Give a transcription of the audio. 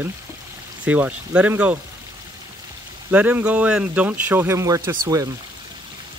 See, watch. Let him go. Let him go and don't show him where to swim.